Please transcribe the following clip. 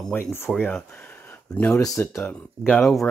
I'm waiting for you. I've noticed that got over